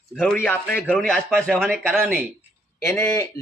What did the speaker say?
ગરોળી આપણે ઘરોની આસપાસ રહેવાને કારણે એને.